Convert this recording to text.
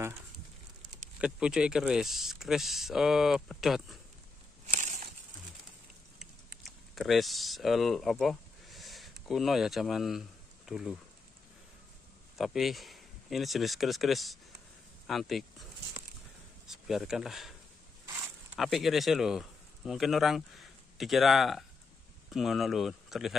Pucuke keris, keris pedot. Keris apa? Kuno ya, zaman dulu. Tapi ini jenis keris-keris antik. Biarkanlah. Apik kerisnya loh. Mungkin orang dikira ngono lho, terlihat.